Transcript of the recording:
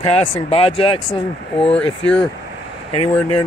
Passing by Jackson, or if you're anywhere near